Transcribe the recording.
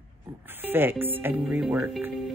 fix and rework.